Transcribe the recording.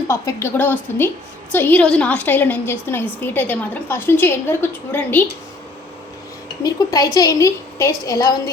పర్ఫెక్ట్గా కూడా వస్తుంది. సో ఈ రోజు నా స్టైల్లో నేను చేస్తున్న ఈ స్వీట్ అయితే మాత్రం ఫస్ట్ నుంచి ఎండ్ వరకు చూడండి, మీరు ట్రై చేయండి, టేస్ట్ ఎలా ఉంది.